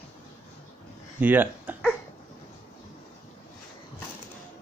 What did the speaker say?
Ja.